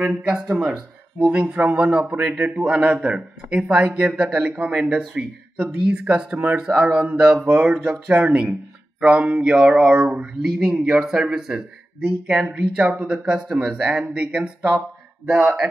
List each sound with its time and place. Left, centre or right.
0.1 s a man's voice: centre